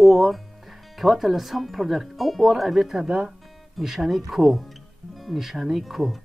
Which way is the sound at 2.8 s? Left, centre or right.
Centre.